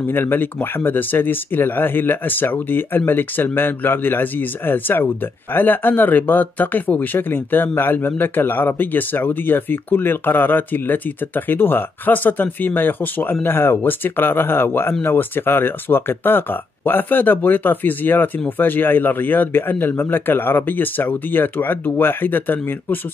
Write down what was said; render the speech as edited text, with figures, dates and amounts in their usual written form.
من الملك محمد السادس إلى العاهل السعودي الملك سلمان بن عبد العزيز آل سعود، على أن الرباط تقف بشكل تام مع المملكة العربية السعودية في كل القرارات التي تتخذها، خاصة فيما يخص أمنها واستقرارها وأمن واستقرار أسواق الطاقة. وأفاد بوريطة في زيارة مفاجئة إلى الرياض بأن المملكة العربية السعودية تعد واحدة من أسس.